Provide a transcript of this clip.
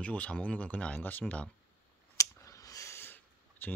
주고 사 먹는 건 그냥 아닌 것 같습니다.